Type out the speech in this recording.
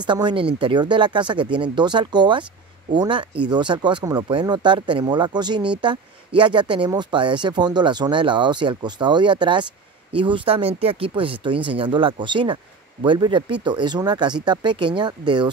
Estamos en el interior de la casa que tienen dos alcobas, una y dos alcobas, como lo pueden notar. Tenemos la cocinita y allá tenemos para ese fondo la zona de lavados y al costado de atrás. Y justamente aquí pues estoy enseñando la cocina. Vuelvo y repito, es una casita pequeña de dos